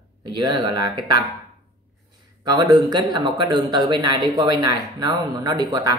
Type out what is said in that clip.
Ở giữa gọi là cái tâm. Còn cái đường kính là một cái đường từ bên này đi qua bên này, nó đi qua tâm.